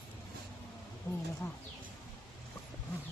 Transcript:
นี่นะคะ